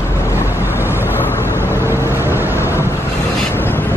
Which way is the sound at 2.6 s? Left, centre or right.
Left.